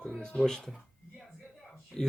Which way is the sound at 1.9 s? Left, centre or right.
Centre.